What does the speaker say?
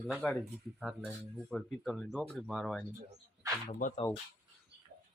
લગાડી દીધી ખાટલાની ઉપર પિત્તળની ડોકરી મારવાની. તમને બતાવું.